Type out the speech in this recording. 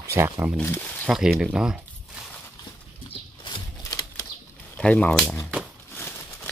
Sạc mà mình phát hiện được nó. Thấy mồi là.